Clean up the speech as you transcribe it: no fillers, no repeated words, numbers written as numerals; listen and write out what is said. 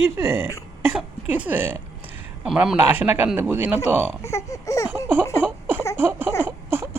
কিসে কিসে আমরা আমরা আসে না কান্দে বুঝি না তো।